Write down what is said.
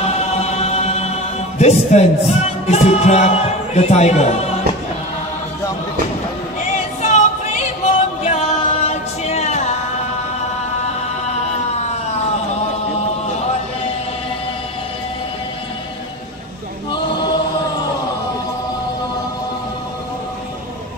This fence is to trap the tiger.